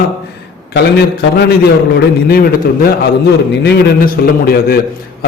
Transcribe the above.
கலைஞர் கருணாநிதி அவர்களுடைய நினைவிடத்தை வந்து அது வந்து ஒரு நினைவிடம்னு சொல்ல முடியாது.